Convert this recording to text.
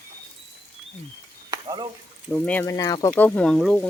ดูแม่มะนาวเขาก็ห่วงลูก